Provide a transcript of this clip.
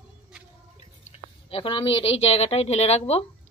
এখন আমি এই জায়গাটায় ঢেলে রাখবো।